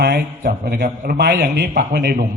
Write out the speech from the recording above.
ไม้จับไว้นะครับไม้อย่างนี้ปักไว้ในหลุม